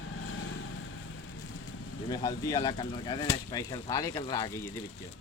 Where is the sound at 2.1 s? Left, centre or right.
Centre.